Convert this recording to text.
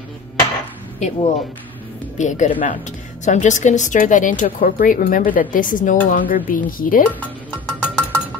It will be a good amount. So I'm just going to stir that in to incorporate. Remember that this is no longer being heated.